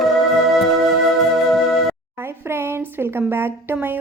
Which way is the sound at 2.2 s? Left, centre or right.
Right.